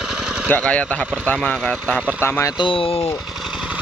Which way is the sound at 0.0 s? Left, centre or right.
Centre.